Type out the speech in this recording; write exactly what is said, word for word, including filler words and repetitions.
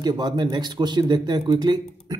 के बाद में नेक्स्ट क्वेश्चन देखते हैं क्विकली।